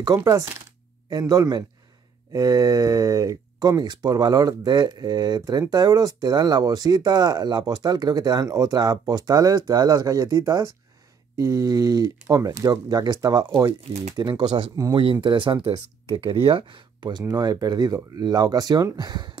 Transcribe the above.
Compras en Dolmen cómics por valor de 30 euros, te dan la bolsita, la postal, creo que te dan otras postales, te dan las galletitas. Y, hombre, yo ya que estaba hoy y tienen cosas muy interesantes que quería, pues no he perdido la ocasión.